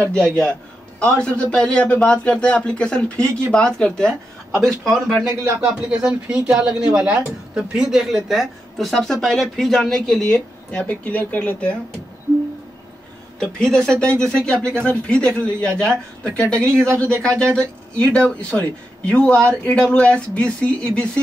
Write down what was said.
कर दिया गया है। और सबसे पहले यहाँ पे बात करते हैं एप्लीकेशन फ़ी की बात करते हैं। अब इस फॉर्म भरने के लिए आपका एप्लीकेशन फ़ी क्या लगने वाला है, तो फी देख लेते हैं। तो सबसे पहले फी जानने के लिए यहाँ पे क्लियर कर लेते हैं। तो फी देख सकते हैं, जैसे कि एप्लीकेशन फ़ी देख लिया जाए तो कैटेगरी के हिसाब से देखा जाए तो UR, EWS, BC, EBC।